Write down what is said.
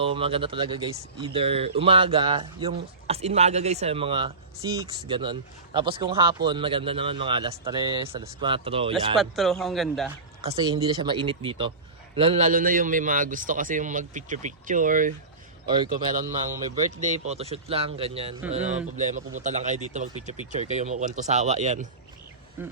Maganda talaga guys, either umaga, yung as in maaga guys, ay mga 6, ganun. Tapos kung hapon, maganda naman mga alas 3, alas 4, Alas yan. 4, ang ganda. Kasi hindi na siya mainit dito. Lalo-lalo na yung may mga gusto kasi yung mag-picture-picture or kung meron mang may birthday, photoshoot lang, ganyan. Wala namang problema, pumunta lang kayo dito, mag-picture-picture kayo, one to sawa yan.